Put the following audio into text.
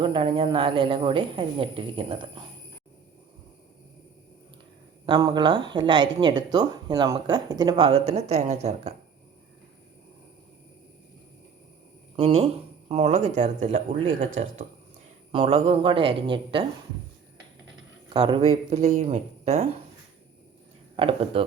അതുകൊണ്ടാണ് ഞാൻ 4 ഇല കൂടി അരിഞ്ഞിട്ടിരിക്കുന്നത്. നമ്മൾ എല്ലാം അരിഞ്ഞെടുത്തു. ഇനി നമുക്ക് ഇതിന് പാകത്തിന് തേങ്ങ ചേർക്കാം. ഇനി മുളക് ചേർത്തില്ല, ഉള്ളിയൊക്കെ ചേർത്തു. മുളകും കൂടെ അരിഞ്ഞിട്ട് കറിവേപ്പിലയും ഇട്ട് അടുപ്പത്ത്.